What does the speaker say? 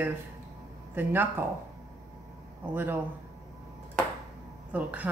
Give the knuckle a little